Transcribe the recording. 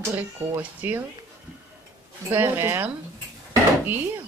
Абрикосів беремо і.